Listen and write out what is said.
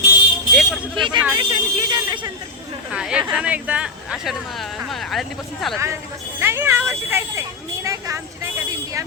एक वर्ष तर ही जनरेशन तर पूर्ण. हा, एकदा ना एकदा आषाढ आळंदीपासून चालत. नाही, ह्या वर्षी जायचंय. मी नाही का, आमची नाही का दिंडी.